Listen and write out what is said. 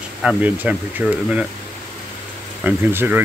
Ambient temperature at the minute, and considering